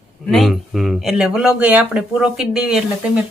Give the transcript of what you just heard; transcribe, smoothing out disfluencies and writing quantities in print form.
નહીં? એટલે વ્લોગ આપણે પૂરો કરી દેવી, એટલે તમે.